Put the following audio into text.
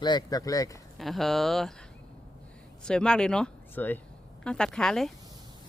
แรกดอกแรก เออสวยมากเลยเนาะ สวย เอาตัดขาเลย